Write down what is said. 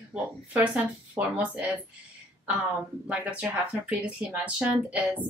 Well, first and foremost is, like Dr. Haffner previously mentioned, is